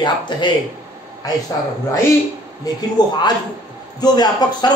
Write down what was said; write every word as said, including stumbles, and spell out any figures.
व्याप्त है, ऐसा रघुराई। लेकिन वो आज जो व्यापक सर्व।